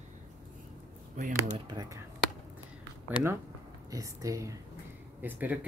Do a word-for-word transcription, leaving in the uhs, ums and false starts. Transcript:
Voy a mover para acá. Bueno, este, espero que